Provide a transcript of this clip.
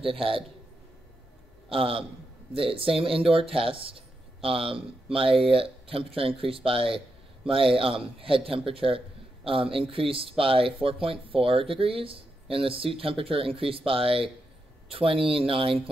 Head. The same indoor test, my temperature increased by, my head temperature increased by 4.4 degrees, and the suit temperature increased by 29.